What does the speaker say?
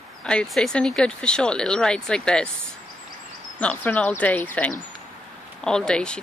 I would say it's only good for short little rides like this, not for an all-day thing. All day she